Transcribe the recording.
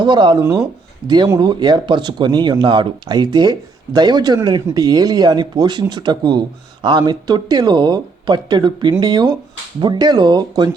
విధవరాలును దేవుడు ఏర్పరచుకొని ఉన్నాడు. అయితే దైవజనుడైనటువంటి ఏలియాని పోషించుటకు ఆమె తొట్టెలో పట్టెడు పిండియు బుడ్డెలో కొంచెం.